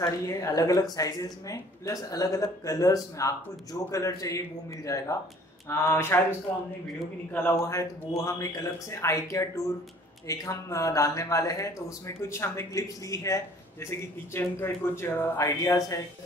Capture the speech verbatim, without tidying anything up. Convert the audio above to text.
सारी है, अलग अलग साइजेस में प्लस अलग अलग कलर्स में, आपको जो कलर चाहिए वो मिल जाएगा। आ, शायद उसका हमने वीडियो भी निकाला हुआ है, तो वो हम एक अलग से आइकिया टूर एक हम डालने वाले हैं। तो उसमें कुछ हमने क्लिप्स ली है, जैसे कि किचन के कुछ आइडियाज़ है।